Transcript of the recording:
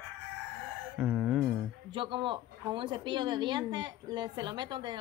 Yo como con un cepillo de dientes se lo meto donde.